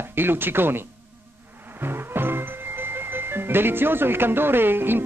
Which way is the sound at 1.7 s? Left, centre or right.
Right.